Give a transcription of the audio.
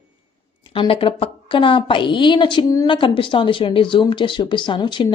And అక్కడ పక్కన పైన చిన్న కనిపిస్తుంది చూడండి, జూమ్ చేసి చూపిస్తాను. చిన్న.